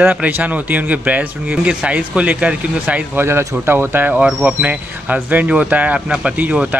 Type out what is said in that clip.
ज़्यादा परेशान होती हैं उनके ब्रेस्ट, उनके साइज़ को लेकर कि उनका साइज़ बहुत ज़्यादा छोटा होता है और वो अपने हस्बैंड जो होता है, अपना पति जो होता